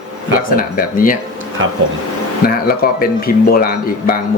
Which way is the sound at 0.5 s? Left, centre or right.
Left.